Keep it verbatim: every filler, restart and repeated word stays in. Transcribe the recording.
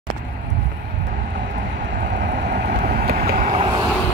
(no speech)